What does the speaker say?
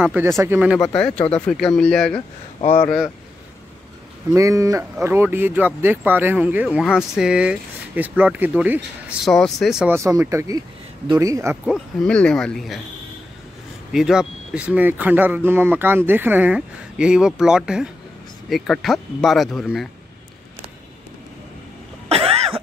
यहाँ पे जैसा कि मैंने बताया 14 फीट का मिल जाएगा। और मेन रोड ये जो आप देख पा रहे होंगे वहाँ से इस प्लॉट की दूरी 100 से 125 मीटर की दूरी आपको मिलने वाली है। ये जो आप इसमें खंडहर नुमा मकान देख रहे हैं यही वो प्लॉट है, 1 कट्ठा 12 धूर में।